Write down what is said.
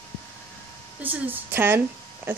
This is 10.